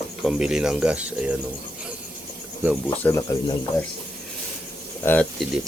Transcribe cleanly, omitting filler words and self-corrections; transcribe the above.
Pambili ng gas. Ayan o. Naubusan na kami ng gas. At hindi.